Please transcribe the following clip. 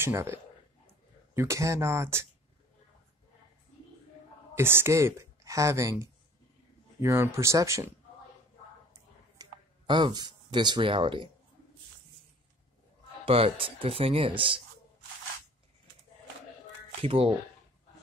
Of it. You cannot escape having your own perception of this reality. But the thing is, people